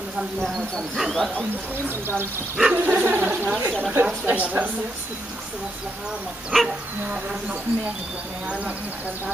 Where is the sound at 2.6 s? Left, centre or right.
Centre.